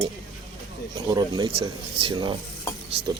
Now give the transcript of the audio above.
Городниця, ціна 100.